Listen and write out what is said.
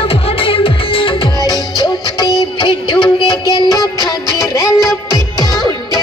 काली चोटी भी ढूंगे गेला खागी रे लपेटा।